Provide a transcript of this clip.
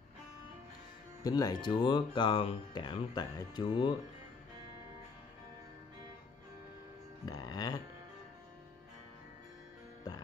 Kính lạy Chúa, con cảm tạ Chúa đã.